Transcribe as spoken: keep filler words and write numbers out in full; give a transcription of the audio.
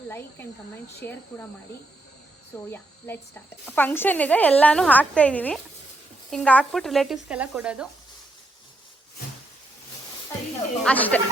Like and comment, share ಕೂಡ ಮಾಡಿ. So yeah, let's start. Function ಇದೆ, ಎಲ್ಲಾನು ಹಾಕ್ತಾ ಇದೀವಿ. ಹಿಂಗೆ ಹಾಕ್ಬಿಟ್ಟು ರಿಲೇಟಿವ್ಸ್ಗೆಲ್ಲ ಕೊಡೋದು ಅಷ್ಟೇ.